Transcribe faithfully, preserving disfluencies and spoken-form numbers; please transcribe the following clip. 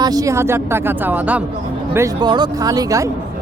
আশি হাজার টাকা চাওয়া দাম, বেশ বড় খালি গায়ে।